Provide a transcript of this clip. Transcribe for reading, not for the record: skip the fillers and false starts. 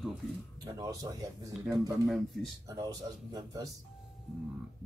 Éthiopie. And also he had visited Dem ba Memphis. And also as Memphis.